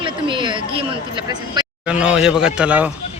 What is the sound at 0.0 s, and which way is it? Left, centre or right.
Speech, right.